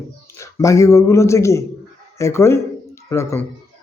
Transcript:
বাকি ঘরগুলো হচ্ছে কি একই রকম।